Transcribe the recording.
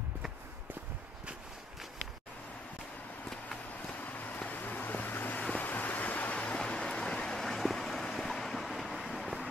(no speech)